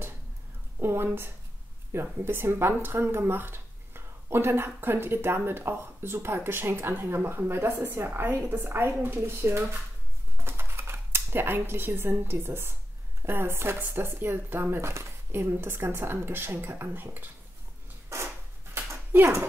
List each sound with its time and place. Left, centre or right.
0.7 s a woman's voice: right
10.3 s dishes: right
13.2 s speech: right
18.8 s a sound: right